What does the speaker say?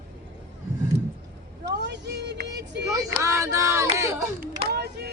Rojin için Adalet.